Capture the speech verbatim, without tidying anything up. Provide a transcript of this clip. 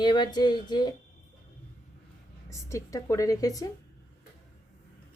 এবার যে এই যে স্টিকটা করে রেখেছি।